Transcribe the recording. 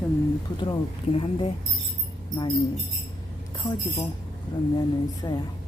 좀 부드럽긴 한데 많이 터지고 그런 면은 있어요.